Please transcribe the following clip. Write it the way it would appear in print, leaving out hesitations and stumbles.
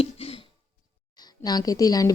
నాకైతే ఇలాంటి.